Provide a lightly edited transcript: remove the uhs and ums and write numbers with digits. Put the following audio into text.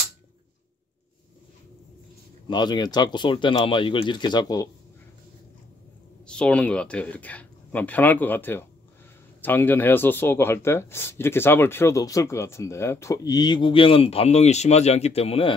나중에 자꾸 쏠 때는 아마 이걸 이렇게 자꾸 쏘는 것 같아요. 이렇게. 그럼 편할 것 같아요. 장전해서 쏘고 할 때 이렇게 잡을 필요도 없을 것 같은데, 이 구경은 반동이 심하지 않기 때문에.